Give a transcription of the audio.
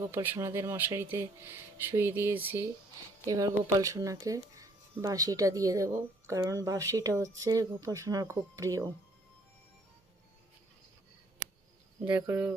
গোপাল সোনাদের মশারিতে শুয়ে দিয়েছি। এবার গোপাল সোনাকে বাসিটা দিয়ে দেবো, কারণ বাসিটা হচ্ছে গোপাল সোনার খুব প্রিয়। দেখো।